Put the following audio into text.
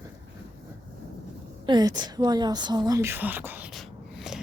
Evet, bayağı sağlam bir fark oldu.